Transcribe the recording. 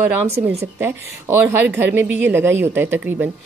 आराम से मिल सकता है और हर घर में भी ये लगा ही होता है तकरीबन।